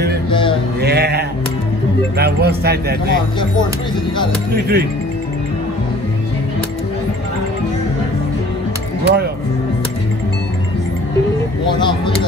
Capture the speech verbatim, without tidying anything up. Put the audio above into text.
Yeah. Yeah. That was tight that day. Come on, get four threes and you got it. Three, three. Royal. One off. Look at that.